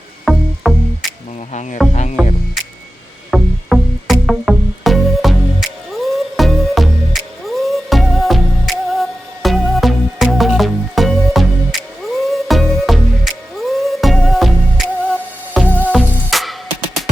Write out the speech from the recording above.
Mga hanger-hanger.